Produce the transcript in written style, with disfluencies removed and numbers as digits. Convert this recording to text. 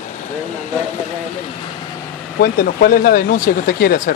Cuéntenos, ¿cuál es la denuncia que usted quiere hacer?